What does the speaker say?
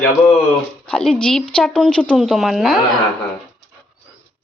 যাবো। খালি জিপ চাটুন চুটুন তোমার না? হ্যাঁ হ্যাঁ হ্যাঁ।